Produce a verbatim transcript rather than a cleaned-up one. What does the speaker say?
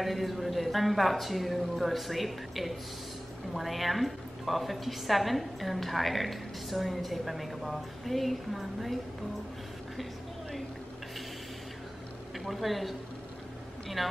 It is what it is. I'm about to go to sleep. It's one A M, twelve fifty-seven, and I'm tired. I still need to take my makeup off. Take my makeup off. I just like, like, what if I just, you know?